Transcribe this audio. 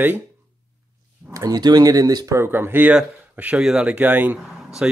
And you're doing it in this program here. I'll show you that again. So